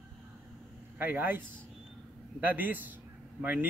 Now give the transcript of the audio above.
Hi guys, that is my new.